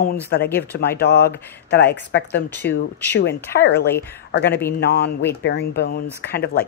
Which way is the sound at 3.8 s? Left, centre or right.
Centre.